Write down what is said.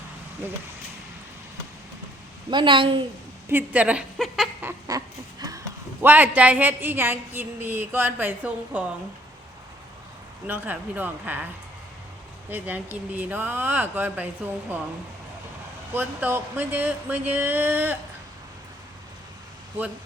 มานั่งพิจารณา ว่าจะเฮ็ดอีหยังกินดีก่อนไปส่งของ เนาะค่ะ พี่น้องค่ะ เฮ็ดหยังกินดีเนาะก่อนไปส่งของ ฝนตกมื้อเยอะมื้อเยอะ ฝน